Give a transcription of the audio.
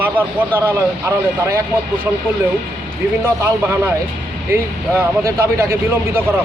বারবার পর্দার আড়ালে তারা একমত পোষণ করলেও বিভিন্ন তাল বাহানায় এই আমাদের দাবিটাকে বিলম্বিত করা।